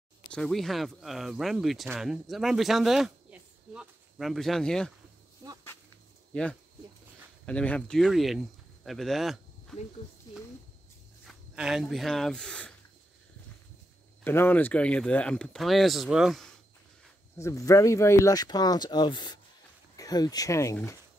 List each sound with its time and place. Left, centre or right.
0.3 s speech: centre
7.4 s speech: centre
11.2 s speech: centre
14.2 s speech: centre
17.4 s speech: centre